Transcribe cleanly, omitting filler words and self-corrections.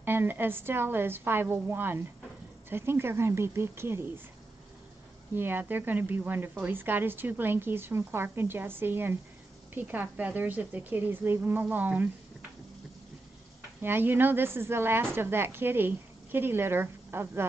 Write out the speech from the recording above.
And Estelle is 501. So I think they're going to be big kitties. Yeah, they're going to be wonderful. He's got his two blinkies from Clark and Jesse and peacock feathers if the kitties leave him alone. Yeah, you know this is the last of that kitty litter of the